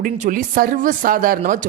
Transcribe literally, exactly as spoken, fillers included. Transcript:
அப்படின்னு சொல்லி சர்வ சாதாரணமாக.